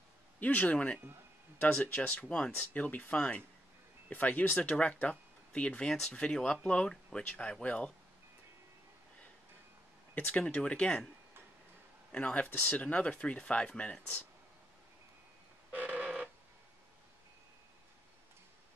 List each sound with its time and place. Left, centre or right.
0.4 s speech: left
10.1 s speech: left
10.4 s speech: centre
12.1 s speech: left
15.7 s telephone: right